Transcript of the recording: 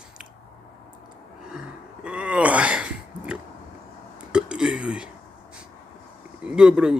Доброе.